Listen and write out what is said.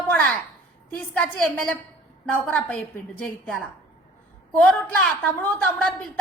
పోడా తీసుకొచ్చి ఎమ్మెల్యే నౌకరు అప్ప చెప్పిండు జగిత్యాల. కోరుట్ల తమ్ముడు తమ్ముడు అని.